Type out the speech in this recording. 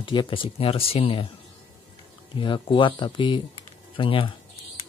Dia basicnya resin ya, dia kuat tapi renyah.